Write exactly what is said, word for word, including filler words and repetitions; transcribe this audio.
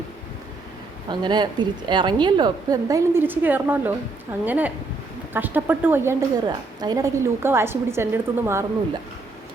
അങ്ങനെ തിരിച്ച് ഇറങ്ങിയല്ലോ, ഇപ്പം എന്തായാലും തിരിച്ച് കയറണമല്ലോ. അങ്ങനെ കഷ്ടപ്പെട്ട് വയ്യാണ്ട് കയറുക. അതിനിടയ്ക്ക് ലൂക്ക വാശി പിടിച്ച് എന്റെ അടുത്തുനിന്ന് മാറുന്നുമില്ല.